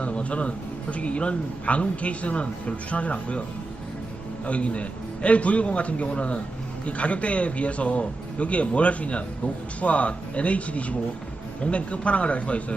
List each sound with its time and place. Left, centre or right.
0.0 s speech: left
4.4 s speech: left